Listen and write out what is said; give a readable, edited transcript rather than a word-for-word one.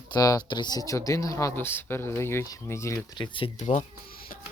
Та 31 градус передають, в неділю 32.